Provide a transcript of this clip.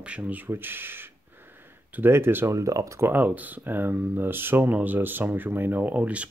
Options, which to date is only the optical out, and Sonos, as some of you may know, only